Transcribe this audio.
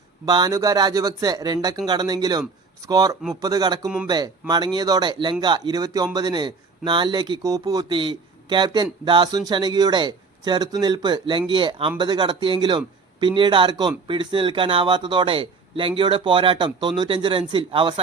Bhanuka Rajapaksa രണ്ടക്കം കടന്നെങ്കിലും score 30 കടക്കും മുമ്പേ മടങ്ങിയതോടെ Lanka 29-ന് 4ലേക്ക് കൂപ്പുകുത്തി. Captain Dasun ഷനകയുടെ ചെറുത്തുനിൽപ്പ് ലങ്കയെ 50 കടത്തിയെങ്കിലും പിന്നീട് ആർക്കും പിടിച്ചു നിൽക്കാനാവാത്തതോടെ ലങ്കയുടെ പോരാട്ടം 95 റൺസിൽ.